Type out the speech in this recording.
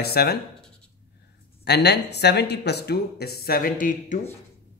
7, and then 70 plus 2 is 72.